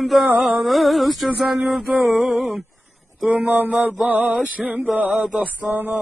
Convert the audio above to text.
Öz gözəl yurdum, dumanlar başında dastana.